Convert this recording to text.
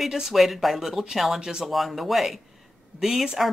Be dissuaded by little challenges along the way. These are